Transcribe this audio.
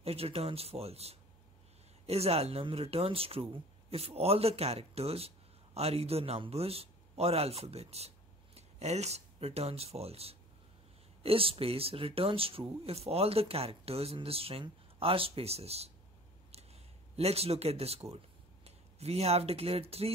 It returns false. Isalnum returns true if all the characters are either numbers or alphabets, else returns false. Isspace returns true if all the characters in the string are spaces. Let's look at this code. We have declared three